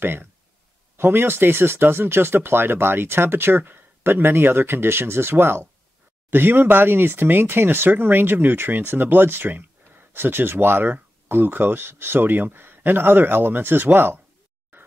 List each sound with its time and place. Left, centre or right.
0.0 s speech: right